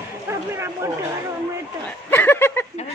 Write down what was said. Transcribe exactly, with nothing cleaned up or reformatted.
Tapi ra padha karo wong wedok.